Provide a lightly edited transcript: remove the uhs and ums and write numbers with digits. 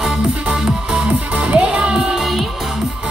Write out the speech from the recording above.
Ready?